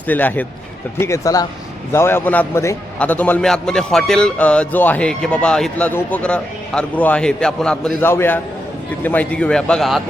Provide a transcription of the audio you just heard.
बसलेले आहेत. तर ठीक आहे, चला जाऊया आपण आतमध्ये. आता तुम्हाला मी आतमध्ये हॉटेल जो आहे की बाबा इथला जो उपहारगृह आहे ते आपण आतमध्ये जाऊया, तिथली माहिती घेऊया. बघा आत.